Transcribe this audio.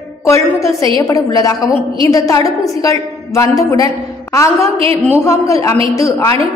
கொள்முதல் செய்யப்பட உள்ளதாகவும், இந்த தடுப்பூசிகள் வந்தவுடன் ஆங்காங்கே முகாம்கள் அமைத்து.